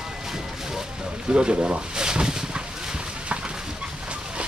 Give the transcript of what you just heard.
这个一个嘛。